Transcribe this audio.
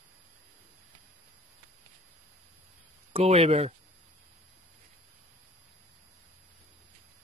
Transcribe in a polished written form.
Go away, bear.